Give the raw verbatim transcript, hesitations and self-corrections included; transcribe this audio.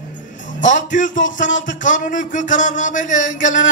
altı yüz doksan altı kanuni hükmü kararname ile engellenen.